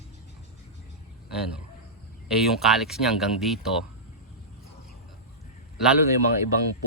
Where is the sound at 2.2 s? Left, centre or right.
Centre.